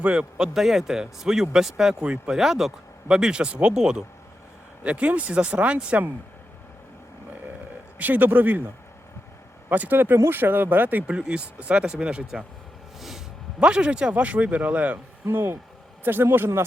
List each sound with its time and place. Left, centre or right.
0.0 s speech: centre
2.4 s speech: centre; by 6.1 s right
7.9 s speech: right
9.6 s speech: right
11.0 s speech: centre
13.0 s a sound: centre
13.7 s speech: centre
15.3 s speech: right